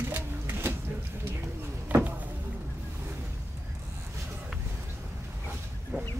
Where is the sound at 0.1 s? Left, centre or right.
Right.